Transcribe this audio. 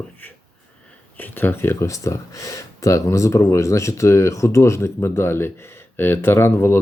Чи так, якось так. Так, внизу праворуч. Значить, художник медалі Таран Володимир.